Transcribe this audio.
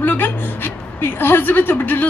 ግን ህዝቢ ትብድሉ።